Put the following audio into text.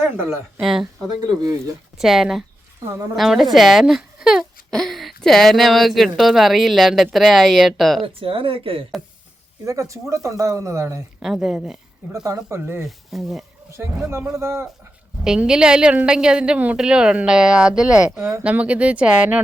ഉണ്ടല്ലോ, അതെങ്കിലും ഉപയോഗിക്കാം. ചേന. നമ്മുടെ ചേന, ചേന നമുക്ക് കിട്ടുമെന്ന് അറിയില്ലാണ്ട് എത്രയായി കേട്ടോ. ചേനയൊക്കെ ഇതൊക്കെ ചൂടത്തുണ്ടാവുന്നതാണ്. അതെ അതെ. ഇവിടെ തണുപ്പല്ലേ. അതെ. പക്ഷെ എങ്കിലും നമ്മളിതാ എങ്കിലും അതിലുണ്ടെങ്കിൽ അതിന്റെ മൂട്ടിലുണ്ട്. അതിലേ നമുക്കിത് ചേന.